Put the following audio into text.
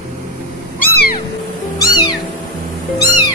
(no speech)